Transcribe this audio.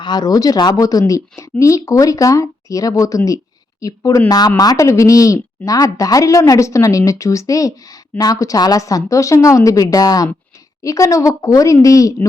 ఆ రోజు రాబోతుంది. నీ కోరిక తీరబోతుంది. ఇప్పుడు నా మాటలు విని నా దారిలో నడుస్తున్న నిన్ను చూస్తే నాకు చాలా సంతోషంగా ఉంది బిడ్డా. ఇక నువ్వు కోరింది.